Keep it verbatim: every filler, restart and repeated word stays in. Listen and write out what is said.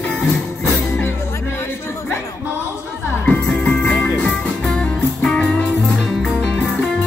Do you like marshmallows or no? Thank you.